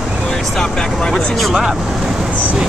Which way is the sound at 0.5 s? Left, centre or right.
Centre.